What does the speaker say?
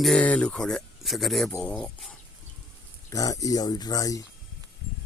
တဲလို့ခေါ်တဲ့စကတဲ့ပေါ့။ဒါဧရာဝတီတံတားကြီး။